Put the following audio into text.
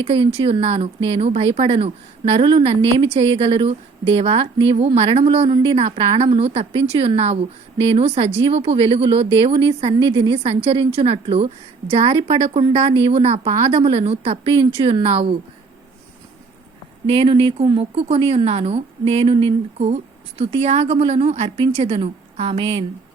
ఉన్నాను, నేను భయపడను. నరులు నన్నేమి చేయగలరు? దేవా, నీవు మరణములో నుండి నా ప్రాణమును తప్పించియున్నావు. నేను సజీవపు వెలుగులో దేవుని సన్నిధిని సంచరించునట్లు జారిపడకుండా నీవు నా పాదములను తప్పించియున్నావు. నేను నీకు మొక్కుకొని ఉన్నాను, నేను నీకు స్తుతియాగములను అర్పించెదను. ఆమేన్.